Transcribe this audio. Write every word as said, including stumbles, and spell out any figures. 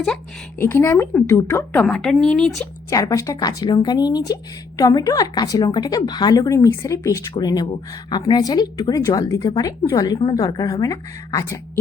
যাক। এখানে আমি দুটো টমাটার নিয়ে নিয়েছি, চার পাঁচটা কাঁচা লঙ্কা নিয়ে নিয়েছি। টমেটো আর কাঁচা লঙ্কাটাকে ভালো করে মিক্সারে পেস্ট করে নেব। আপনারা চাইলে একটু করে জল দিতে পারেন, জলের কোনো দরকার হবে না। আচ্ছা।